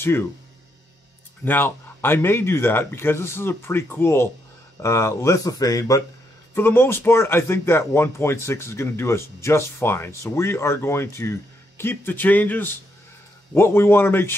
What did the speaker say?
2. Now, I may do that because this is a pretty cool lithophane, but for the most part, I think that 1.6 is going to do us just fine. So we are going to keep the changes. What we want to make